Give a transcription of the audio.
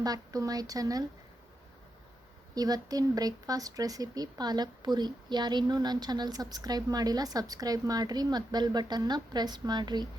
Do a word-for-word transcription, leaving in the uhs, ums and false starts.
Back to my channel. ಇವತ್ತಿನ breakfast recipe palak Puri. ಯಾರಿನ್ನೂ ನನ್ನ channel subscribe ಮಾಡಿಲ್ಲ, subscribe ಮಾಡಿರಿ ಮತ್ತು ಬೆಲ್ ಬಟನ್ನ ಪ್ರೆಸ್ ಮಾಡಿರಿ.